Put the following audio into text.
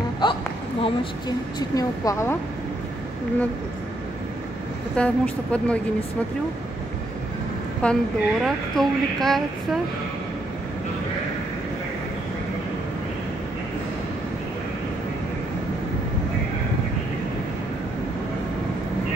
О, мамочки, чуть не упала. Потому что под ноги не смотрю. Пандора, кто увлекается.